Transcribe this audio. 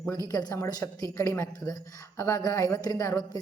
ಗುಳ್ಗಿ ಕೆಲಸ ಮಾಡೋ ಶಕ್ತಿ ಕಡಿಮೆ ಆಗ್ತದೆ. ಅವಾಗ 50ರಿಂದ 60.